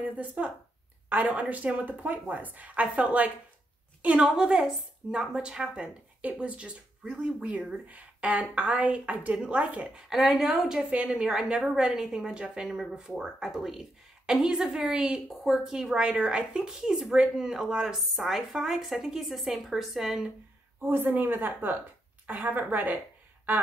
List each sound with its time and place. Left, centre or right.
0.0 s a woman's voice: right
1.0 s a sound: right
1.5 s a woman's voice: right
4.4 s speech: centre
6.2 s a woman's voice: right
9.9 s speech: centre
10.9 s a woman's voice: right
11.1 s speech: centre
16.0 s speech: right
17.9 s a woman's voice: centre
20.8 s a woman's voice: right